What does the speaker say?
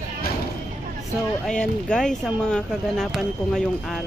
So, ayan guys, ang mga kaganapan ko ngayong araw.